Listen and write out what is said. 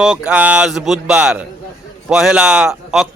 আজ বুধবার ১।